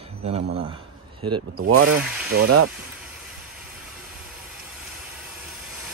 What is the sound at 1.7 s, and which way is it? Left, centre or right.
Speech, right.